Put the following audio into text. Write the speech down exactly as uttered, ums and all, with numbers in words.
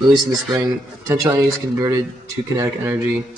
Releasing the spring, potential energy is converted to kinetic energy.